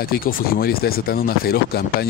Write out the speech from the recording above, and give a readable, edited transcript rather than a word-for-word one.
Keiko Fujimori está desatando una feroz campaña.